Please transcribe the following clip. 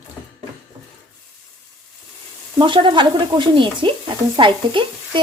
মশলাটা ভালো করে কষে নিয়েছি। এখন সাইড থেকে।